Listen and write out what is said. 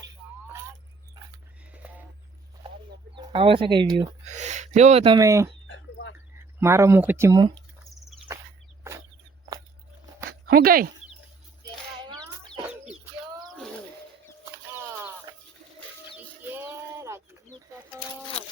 આવો છે કઈ વ્યૂ, જુઓ તમે. મારો મુખ ચીમું હું કઈ.